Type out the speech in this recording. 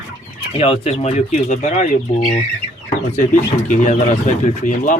Я оцих малюків забираю, бо оцих більшеньких я зараз виключу їм лампу.